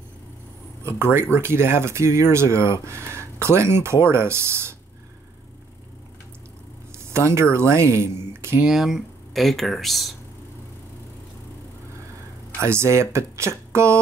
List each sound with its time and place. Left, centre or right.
0.8 s speech: right
6.9 s a sound: right
7.5 s speech: right
8.6 s speech: centre
12.6 s speech: right